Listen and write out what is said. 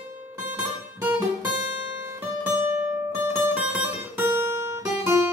(no speech)